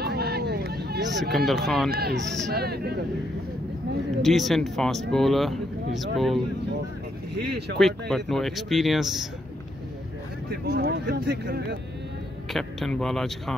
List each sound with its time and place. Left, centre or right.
0.0 s a sound: right
1.3 s speech: centre
1.9 s speech: right
2.5 s a sound: right
4.2 s speech: centre
7.3 s speech: right
7.7 s speech: centre
10.7 s speech: right
12.5 s speech: centre